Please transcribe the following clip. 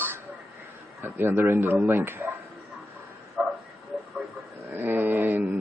At the other end of the link. And